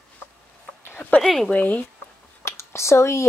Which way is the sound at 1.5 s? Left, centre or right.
Left.